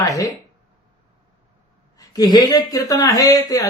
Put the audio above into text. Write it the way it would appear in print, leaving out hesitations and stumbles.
आहे की हे जे कीर्तन आहे ते.